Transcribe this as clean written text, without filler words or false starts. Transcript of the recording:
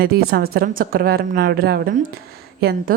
ఈ సంవత్సరం శుక్రవారం నాడు రావడం ఎంతో.